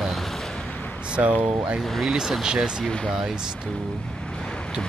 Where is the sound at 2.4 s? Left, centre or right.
Centre.